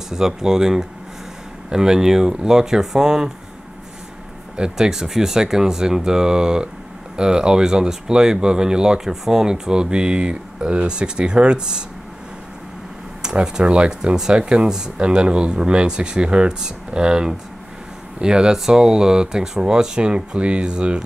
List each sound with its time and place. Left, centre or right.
0.1 s speech: centre
4.6 s speech: centre
13.2 s speech: centre